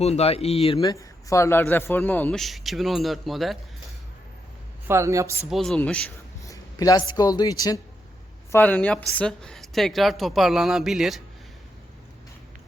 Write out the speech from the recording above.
Hyundai i20 farlar deforme olmuş. 2014 model. Farın yapısı bozulmuş. Plastik olduğu için farın yapısı tekrar toparlanabilir.